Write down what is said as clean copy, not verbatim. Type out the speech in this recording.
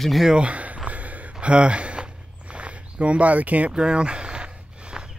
Hill, going by the campground.